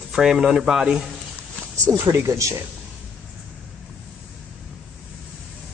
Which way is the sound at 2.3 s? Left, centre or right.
Right.